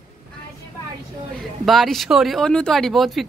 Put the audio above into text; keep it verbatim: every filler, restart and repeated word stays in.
आज बारिश हो रही है। बारिश हो रही, ओनू ਤੁਹਾਡੀ बहुत।